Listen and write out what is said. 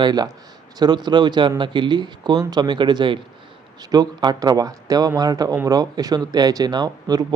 राहिला. सर्वत्र विचारणा केली, कोण स्वामींकडे जाईल? श्लोक 18वा. तेव्हा मराठा उमराव यशवंत याचे नाव.